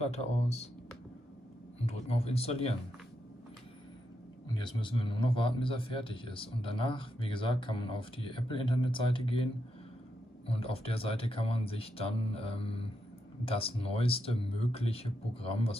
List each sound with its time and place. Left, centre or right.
0.0 s speech: centre
1.9 s speech: centre
4.6 s a man's voice: centre
10.4 s a man's voice: centre